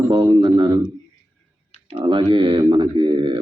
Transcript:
బాగుందన్నారు. అలాగే మనకి.